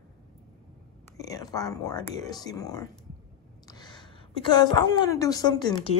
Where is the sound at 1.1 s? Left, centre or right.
Centre.